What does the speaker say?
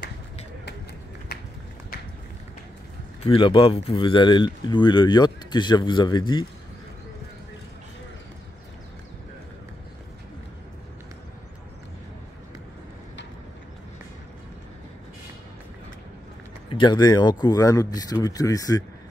Puis là-bas, vous pouvez aller louer le yacht que je vous avais dit. Regardez, encore un autre distributeur ici.